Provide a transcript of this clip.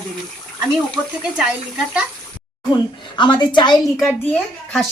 আমি উপর থেকে চায়ের লিকারটা, দেখুন আমাদের চায়ের লিকার দিয়ে খাসি।